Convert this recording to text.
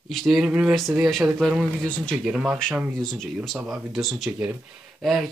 İşte benim üniversitede yaşadıklarımın videosunu çekerim. Akşam videosunu çekerim. Sabah videosunu çekerim. Eğer